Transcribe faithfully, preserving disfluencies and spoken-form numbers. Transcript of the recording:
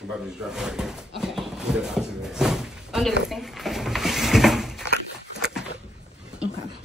I'm about to just drop it right here. Okay. Under the sink. Okay.